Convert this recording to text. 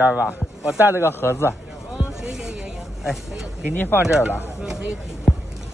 吧，我带了个盒子。哦，行行行行。哎，给您放这儿了。嗯，可以可以。